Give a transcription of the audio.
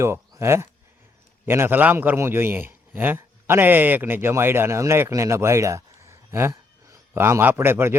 હે, એને સલામ કરવું જોઈએ. હે, અનેકને જમાડ્યા અને અનેકને નભાડ્યા. હે, તો આમ આપણે પણ.